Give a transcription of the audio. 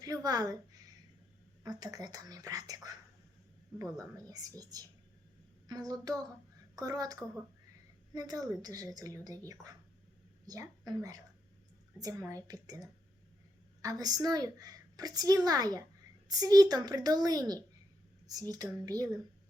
Плювали. Отаке то, мій братику, було мені в світі. Молодого, короткого не дали дожити люди віку. Я умерла зимою під тином, а весною процвіла я цвітом при долині, цвітом білим.